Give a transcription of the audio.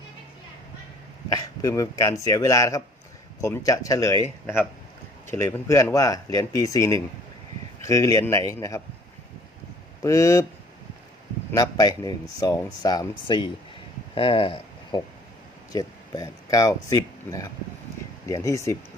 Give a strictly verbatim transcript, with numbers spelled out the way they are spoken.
อ่ะเพื่อไม่เป็นการเสียเวลานะครับ ผมจะเฉลยนะครับ เฉลยเพื่อนๆว่าเหรียญปี สี่สิบเอ็ด คือเหรียญไหนนะครับ ปึ๊บ นับไป หนึ่ง สอง สาม สี่ ห้า หก เจ็ด แปด เก้า สิบ นะครับ เหรียญที่ สิบ